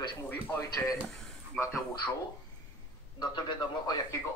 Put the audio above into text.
Ktoś mówi ojcze Mateuszu, no to wiadomo, o jakiego.